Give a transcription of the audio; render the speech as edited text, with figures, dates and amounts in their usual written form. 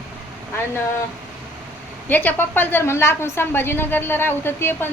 आणि याच्या पप्पाला जर म्हणलं आपण संभाजीनगरला राहू तर ते पण.